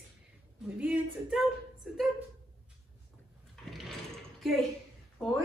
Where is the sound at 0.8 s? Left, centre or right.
Centre.